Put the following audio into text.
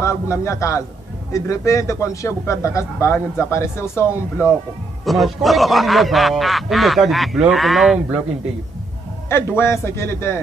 Algo na minha casa. E de repente, quando chego perto da casa de banho, desapareceu só um bloco. Mas como é que ele leva uma metade de bloco, não um bloco inteiro? É doença que ele tem.